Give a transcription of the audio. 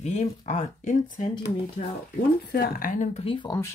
Wem in Zentimeter und für einen Briefumschlag.